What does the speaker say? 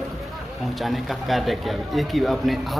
पहुंचाने का कार्य किया। एक ही अपने आप।